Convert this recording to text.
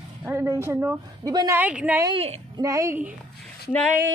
Ano na siya, no? Di ba naay.